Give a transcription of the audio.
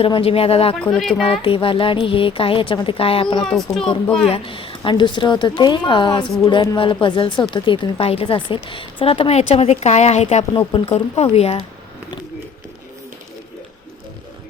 म्हणजे मी आता दाखवलं तुम्हाला ते वालं आणि हे काय, याच्यामध्ये काय आपण आता ओपन करून बघूया. आणि दुसरं होतं ते वुडनवालं पझल्स होतं, ते तुम्ही पाहिलंच असेल. चला आता मग याच्यामध्ये काय आहे ते आपण ओपन करून पाहूया.